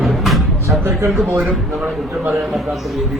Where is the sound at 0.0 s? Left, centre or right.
Centre.